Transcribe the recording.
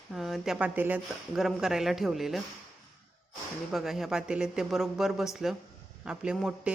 त्या पातेल्यात गरम करायला ठेवलेलं. आणि बघा, ह्या पातेल्यात ते बरोबर बसलं. आपले मोठे.